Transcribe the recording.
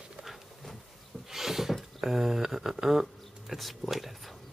Let's play that.